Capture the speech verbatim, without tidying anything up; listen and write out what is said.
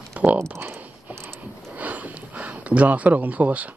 Πω, πω. Τον ξαναφέρω εγώ, μη φοβάσαι.